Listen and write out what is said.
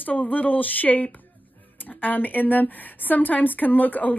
A little shape in them sometimes can look a